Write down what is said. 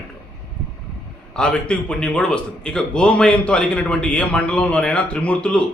ఆ వ్యక్తికి పుణ్యం కూడా వస్తుంది. ఇక గోమయంతో అలికినటువంటి ఏ మండలంలోనైనా త్రిమూర్తులు